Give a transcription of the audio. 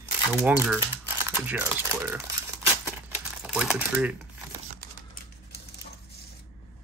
No longer a Jazz player. Quite the trade.